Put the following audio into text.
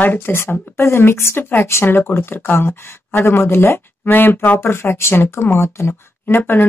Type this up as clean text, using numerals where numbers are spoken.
அடுத்த சம் இப்போ இது மிக்ஸ்டு ஃப்ராக்ஷனில் கொடுத்துருக்காங்க. அதை முதல்ல நம்ம ப்ராப்பர் ஃப்ராக்ஷனுக்கு மாற்றணும். என்ன பண்ணணும்?